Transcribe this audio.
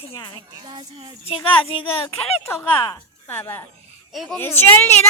그냥 안 할게요. 제가 지금 캐릭터가 봐봐. 7명. 셸리랑.